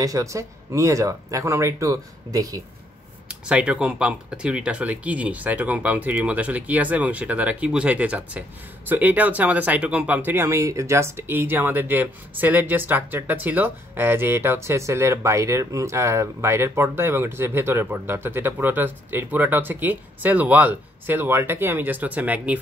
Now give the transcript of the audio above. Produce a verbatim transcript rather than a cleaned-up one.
সে হচ্ছে নিয়ে যাওয়া। এখন আমরা একটু দেখি সাইটোক্রোম পাম্প থিওরিটা আসলে কি জিনিস, সাইটোক্রোম পাম্প থিওরির মধ্যে আসলে কি আছে এবং সেটা দ্বারা কি বুঝাইতে চাচ্ছে। সো এইটা হচ্ছে আমাদের cytochrome pump theory. আমি জাস্ট এই যে আমাদের যে সেলের যে স্ট্রাকচারটা ছিল, যে এটা হচ্ছে সেলের বাইরের বাইরের পর্দা এবং এটা হচ্ছে ভেতরের পর্দা, অর্থাৎ এটা পুরোটা, এই পুরোটা হচ্ছে কি cell wall. Sell ওয়ালটাকে আমি জাস্ট হচ্ছে ম্যাগনিফাই।